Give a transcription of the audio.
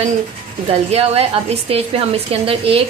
गल गया हुआ है। अब इस स्टेज पे हम इसके अंदर 1